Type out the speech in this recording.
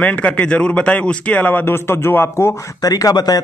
Comment करके जरूर बताएं। उसके अलावा दोस्तों जो आपको तरीका बताया।